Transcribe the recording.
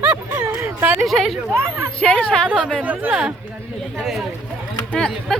তাহলে সেই সেই স্বাদ হবে, বুঝলা? হ্যাঁ, তো।